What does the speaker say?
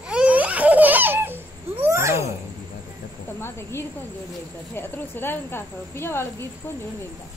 तो माथे गीत कोन जोड़ वेगता थे, अतरो चढ़ावन का करो, पिया वालो गीत कोन जोड़ वेगता।